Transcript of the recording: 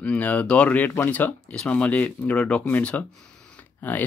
दर रेट पनि छ। यसमा मैले एउटा डकुमेन्ट छ।